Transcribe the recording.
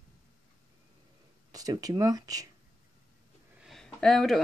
Still too much. We don't